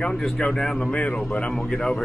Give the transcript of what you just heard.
I'm just go down the middle, but I'm gonna get over.